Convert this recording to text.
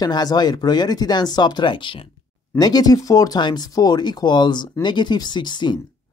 Has higher priority than subtraction. Negative 4 times 4 equals negative 16.